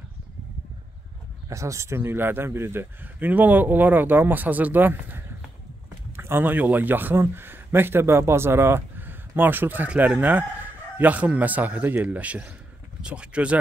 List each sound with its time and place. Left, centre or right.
1.5 s a man's voice: right; by 13.6 s centre